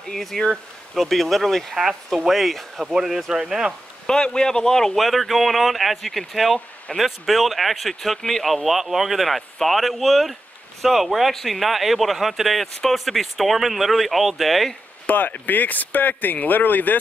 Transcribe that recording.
Easier. It'll be literally half the weight of what it is right now. But we have a lot of weather going on, as you can tell, and this build actually took me a lot longer than I thought it would. So we're actually not able to hunt today. It's supposed to be storming literally all day, but be expecting literally this.